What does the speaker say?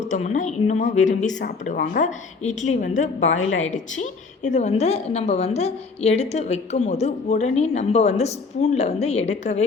கொடுத்தோம்னா இன்னமும் விரும்பி சாப்பிடுவாங்க. இட்லி வந்து பாயில் ஆகிடுச்சி. இது வந்து நம்ம வந்து எடுத்து வைக்கும் போது உடனே நம்ம வந்து ஸ்பூனில் வந்து எடுக்கவே.